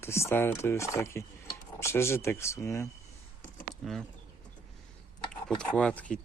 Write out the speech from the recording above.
Te stare to już taki przeżytek w sumie. No. Podkładki.